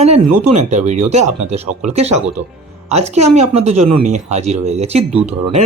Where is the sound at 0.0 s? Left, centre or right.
Centre.